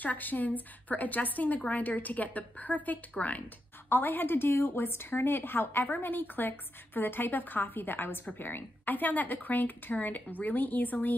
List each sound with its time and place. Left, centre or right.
0.0 s speech: left
3.9 s a woman's voice: left